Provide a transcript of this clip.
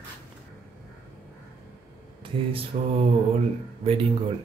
This for all wedding hall.